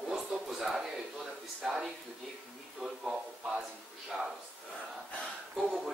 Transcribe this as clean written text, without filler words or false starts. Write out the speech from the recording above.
Pogosto opozarjajo, je to, da pri starih ljudeh ni toliko opaziti žalost. Ko govorimo